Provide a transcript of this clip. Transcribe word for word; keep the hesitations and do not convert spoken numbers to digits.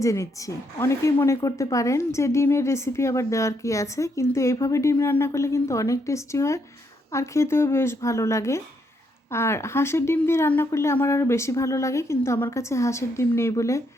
ভেজে নিচ্ছি। অনেকেই মনে করতে পারেন যে ডিমের রেসিপি আবার দেওয়ার কি আছে, কিন্তু এইভাবে ডিম রান্না করলে কিন্তু অনেক টেস্টি হয় আর খেতেও বেশ ভালো লাগে। আর হাঁসের ডিম দিয়ে রান্না করলে আমার আরও বেশি ভালো লাগে, কিন্তু আমার কাছে হাঁসের ডিম নেই বলে।